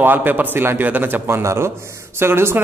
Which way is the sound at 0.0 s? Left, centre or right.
Right.